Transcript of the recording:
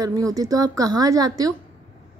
गर्मी होती है तो आप कहाँ जाते हो?